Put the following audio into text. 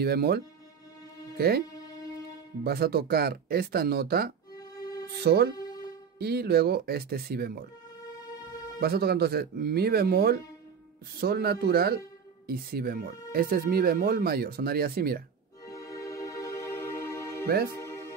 Bemol, ¿ok? Vas a tocar esta nota, sol, y luego este si bemol. Vas a tocar entonces mi bemol, sol natural y si bemol. Este es mi bemol mayor, sonaría así, mira. ¿Ves?